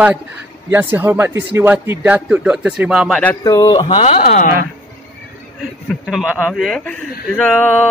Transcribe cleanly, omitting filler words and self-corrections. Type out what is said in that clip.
Yang saya hormati Seniwati Datuk Dr. Seri Muhammad Datuk. Ha. Maaf ya. So.